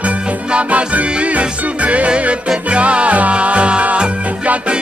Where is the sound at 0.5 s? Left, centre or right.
Right.